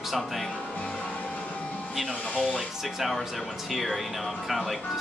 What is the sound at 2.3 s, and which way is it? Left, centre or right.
Speech, left.